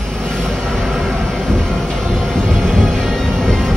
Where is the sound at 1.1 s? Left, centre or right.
Centre.